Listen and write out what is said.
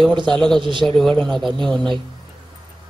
దేవుడు చల్లగా చూశాడు, ఇవాళ నాకు అన్నీ ఉన్నాయి.